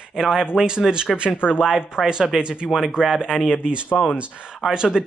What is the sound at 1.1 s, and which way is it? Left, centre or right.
Speech, right.